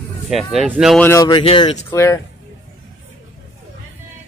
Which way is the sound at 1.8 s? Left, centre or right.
Centre.